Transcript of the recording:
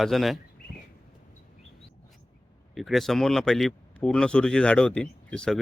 अजून आहे. इकडे समोर ना पहिली पूर्ण सुरूची झाडं होती, ती सगळी.